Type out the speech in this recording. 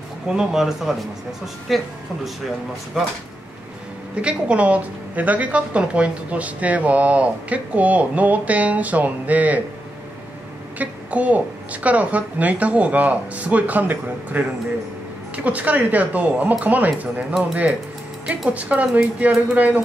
ここの丸さが出ますね。そして今度後ろやりますが、で結構この枝毛カットのポイントとしては、結構ノーテンションで結構力をふっと抜いた方がすごい噛んでくれるんで、結構力入れてやるとあんま噛まないんですよね。なので結構力抜いてやるぐらいの。